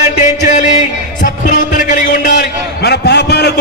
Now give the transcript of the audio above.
అంటే ఏం చేయాలి? సత్ప్రవర్తన కలిగి ఉండాలి. మన పాపాలకు.